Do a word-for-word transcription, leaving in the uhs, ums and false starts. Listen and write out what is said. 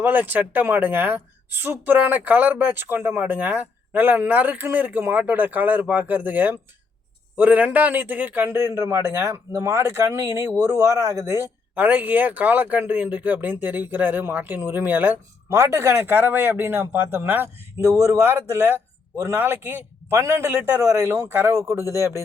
எவ்வளோ சட்டை மாடுங்க, சூப்பரான கலர் பேட்ச் கொண்ட மாடுங்க. நல்லா நறுக்குன்னு இருக்குது மாட்டோட கலர் பார்க்கறதுக்கு. ஒரு ரெண்டாம் நீத்துக்கு கன்றுன்ற மாடுங்க. இந்த மாடு கண்ணு இனி ஒரு வாரம் ஆகுது. அழகிய காலக்கன்று இருக்கு அப்படின்னு தெரிவிக்கிறாரு மாட்டின் உரிமையாளர். மாட்டுக்கான கறவை அப்படின்னு நம்ம பார்த்தோம்னா இந்த ஒரு வாரத்தில் ஒரு நாளைக்கு பன்னெண்டு லிட்டர் வரையிலும் கறவை கொடுக்குது அப்படின்னு.